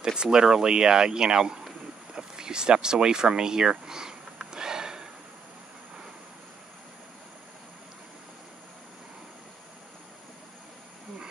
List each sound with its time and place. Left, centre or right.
0.0 s speech: centre
3.8 s sniff: centre